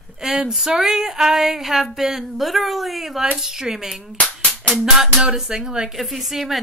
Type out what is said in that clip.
And sorry, I have been literally live streaming and not noticing. Like, if you see my